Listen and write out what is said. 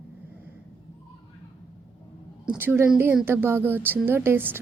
చూడండి ఎంత బాగా వచ్చిందో టేస్ట్.